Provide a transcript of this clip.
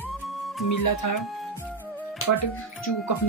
मिला था, बट जो कंपनी।